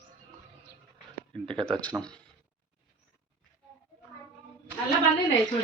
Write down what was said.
ఇంటికైతే వచ్చినాం.